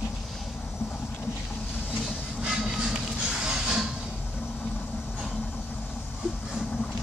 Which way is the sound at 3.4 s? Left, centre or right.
Centre.